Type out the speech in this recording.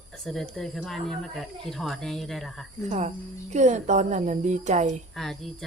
สะเดิดตื่นขึ้นมาเนี่ยมันก็คิดฮอดแน่อยู่ได้ล่ะค่ะ ค่ะ คือตอนนั้นน่ะดีใจ ดีใจ